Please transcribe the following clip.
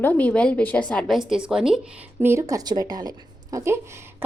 మీ well wishers advice తీసుకొని మీరు ఖర్చు పెట్టాలి. ఓకే.